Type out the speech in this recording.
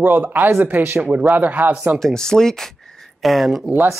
World, I as a patient would rather have something sleek and less